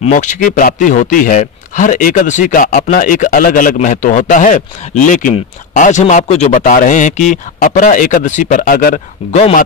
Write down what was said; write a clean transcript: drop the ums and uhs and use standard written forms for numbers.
मोक्ष की प्राप्ति होती है। हर एकादशी का अपना एक अलग अलग महत्व होता है, लेकिन आज हम आपको जो बता रहे हैं कि अपरा एकादशी पर अगर गौ माता